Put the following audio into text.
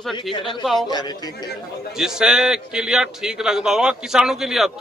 उसे ठीक लगता होगा, जिसे के लिए ठीक लगता होगा किसानों के लिए।